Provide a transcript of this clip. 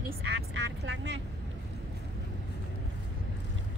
នេះស្អាតស្អាតខ្លាំងណាស់។